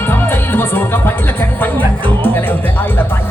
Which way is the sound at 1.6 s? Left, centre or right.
Left.